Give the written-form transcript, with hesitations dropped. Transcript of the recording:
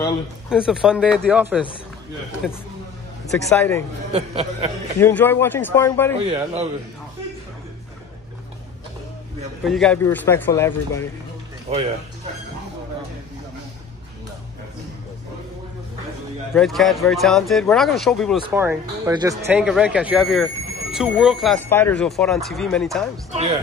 It's a fun day at the office. Yeah. It's exciting. You enjoy watching sparring, buddy? Oh yeah, I love it. But you gotta be respectful to everybody. Oh yeah. Redkach, very talented. We're not gonna show people the sparring, but it's just Tank and Redkach. You have your two world-class fighters who have fought on TV many times. Yeah.